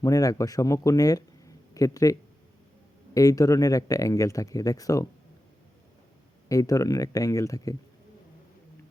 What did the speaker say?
মনে রাখবা, সমকোণের ক্ষেত্রে এই ধরনের একটা অ্যাঙ্গেল থাকে, দেখছো? এই ধরনের একটা অ্যাঙ্গেল থাকে।